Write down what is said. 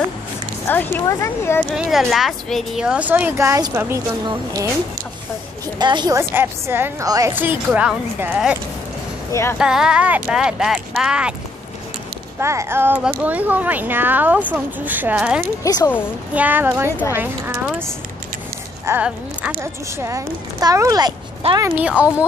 He wasn't here during the last video, so you guys probably don't know him. He was absent or actually grounded. Yeah. But we're going home right now from tuition. His home. Yeah, we're going to my house. After tuition, Tharu and me almost.